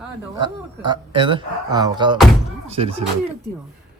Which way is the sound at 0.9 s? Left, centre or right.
Centre.